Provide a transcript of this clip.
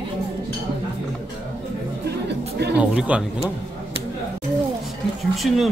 아, 우리 거 아니구나. 김치는.